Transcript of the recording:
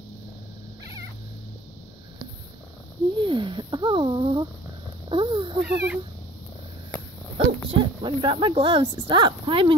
Yeah. Oh. Oh. Oh, shit. I dropped my gloves. Stop climbing.